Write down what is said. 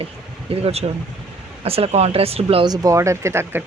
ఇది కూడా చూడండి, అసలు కాంట్రాస్ట్ బ్లౌజ్ బార్డర్కి తగ్గట్టు.